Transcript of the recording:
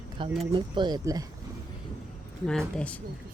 เขายังไม่เปิดเลย มาแต่เช้า